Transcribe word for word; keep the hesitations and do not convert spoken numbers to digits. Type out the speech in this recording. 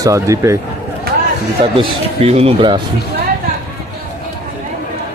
Só de pé. Ele tá com esse espirro no braço.